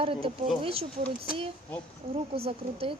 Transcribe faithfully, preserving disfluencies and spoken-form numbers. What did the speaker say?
Вдарити по обличчю, по руці, руку закрутити.